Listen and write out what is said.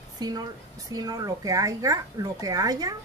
Sino lo que haya.